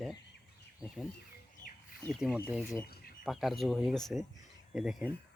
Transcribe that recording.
দেখেন ইতিমধ্যে এই যে পাকার জো হয়ে গেছে, এ দেখেন।